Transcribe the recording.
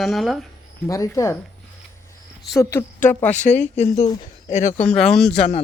জানালা বাড়িটার চতুর্থটা পাশেই কিন্তু এরকম রাউন্ড জানালা।